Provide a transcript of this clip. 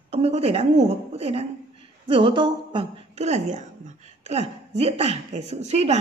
Ông ấy có thể đang ngủ hoặc có thể đang rửa ô tô. Vâng, tức là gì ạ? Vâng, tức là diễn tả cái sự suy đoán.